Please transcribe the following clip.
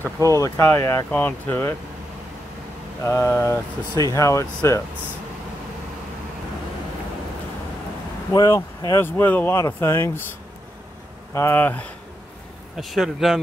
To pull the kayak onto it to see how it sits. Well, as with a lot of things, I should have done